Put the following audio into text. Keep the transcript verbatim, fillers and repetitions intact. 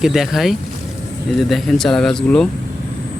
দেখাই, এই যে দেখেন চারা গাছগুলো।